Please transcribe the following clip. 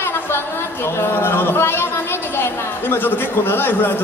Enak banget gitu. Pelayanannya juga enak. 今ちょっと結構長いフライト。